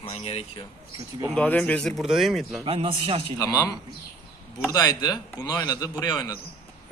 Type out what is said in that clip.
Gerekiyor. Oğlum daha Kötü bir hamle demin vezir burada değil miydi lan? Ben nasıl şah çekeyim? Tamam. Buradaydı. Bunu oynadı. Buraya oynadı.